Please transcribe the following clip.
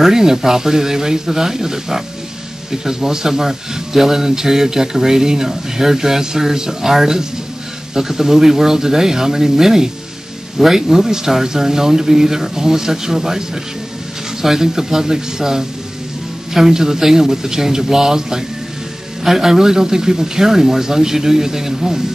Hurting their property, they raise the value of their property because most of them are dealing in interior decorating or hairdressers or artists. Look at the movie world today, how many, many great movie stars are known to be either homosexual or bisexual. So I think the public's coming to the thing, and with the change of laws, like, I really don't think people care anymore as long as you do your thing at home.